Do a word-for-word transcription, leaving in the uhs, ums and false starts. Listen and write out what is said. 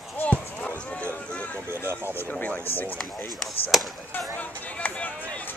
Boy, it's gonna be, it's gonna be enough all day tomorrow It's gonna be like in the morning. sixty-eight on Saturday.